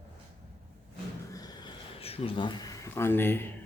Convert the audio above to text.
Şuradan anneyi.